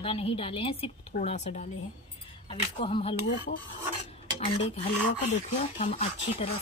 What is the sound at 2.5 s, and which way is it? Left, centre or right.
Cutlery, left.